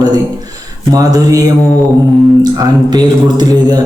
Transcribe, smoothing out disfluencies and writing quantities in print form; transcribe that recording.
అది మాధురి ఏమో అని పేరు గుర్తులేదు.